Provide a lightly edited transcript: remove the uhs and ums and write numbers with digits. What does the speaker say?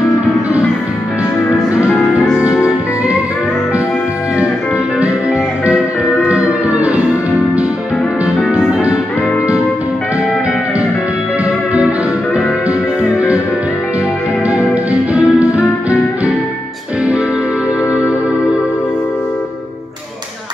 Good job.